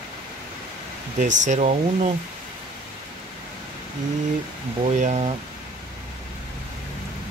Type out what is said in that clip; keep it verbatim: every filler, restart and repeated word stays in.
De cero a uno y voy a.